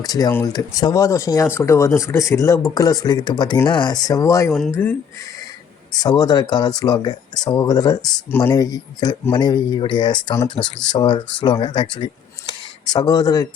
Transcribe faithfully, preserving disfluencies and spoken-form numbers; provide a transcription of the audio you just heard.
Actually அவங்களுக்கு செவ்வாய் தோஷம் ஏன் சொல்லிட்டு வருதுன்னு சொல்லிட்டு சில புக்கில் சொல்லிக்கிட்டு பார்த்தீங்கன்னா, செவ்வாய் வந்து சகோதரக்காரர் சொல்லுவாங்க. சகோதர மனைவி மனைவியுடைய ஸ்தானத்தில் சொல்லி செவ்வாய் சொல்லுவாங்க. அது ஆக்சுவலி சகோதர.